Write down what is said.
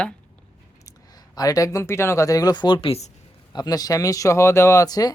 আর এটা একদম পিটানো কাজের, এগুলো 4 পিস, আপনার স্যামিজ সহ দেওয়া আছে।